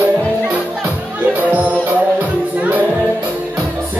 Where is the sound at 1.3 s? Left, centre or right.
Right.